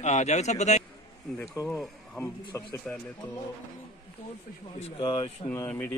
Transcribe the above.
जावेद साहब बताएं। देखो, हम सबसे पहले तो इसका मीडिया।